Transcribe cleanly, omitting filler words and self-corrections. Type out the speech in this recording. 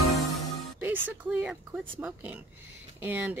Basically, I've quit smoking. And